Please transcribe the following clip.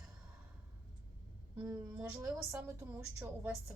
Можливо, саме тому, що у вас це.